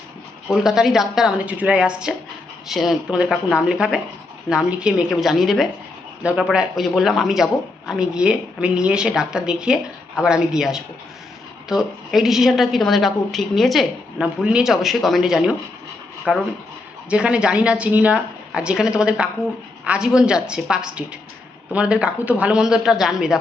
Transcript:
কলকাতারই doctor আমাদের চুঁচুড়ায় আসছে, সে তোমাদের কাকু নাম লেখাবে, নাম লিখিয়ে মেয়েকে জানিয়ে দেবে। দরকার পড়ে ওই যে বললাম আমি যাব, আমি গিয়ে আমি নিয়ে এসে ডাক্তার দেখিয়ে আবার আমি দিয়ে আসবো। তো এই ডিসিশানটা কি তোমাদের কাকু ঠিক নিয়েছে না ভুল নিয়েছে অবশ্যই কমেন্টে জানিও। কারণ যেখানে জানি না চিনি না, আর যেখানে তোমাদের কাকু আজীবন যাচ্ছে পার্ক স্ট্রিট, তোমাদের কাকু তো ভালো মন্দটা জানবে। দেখো।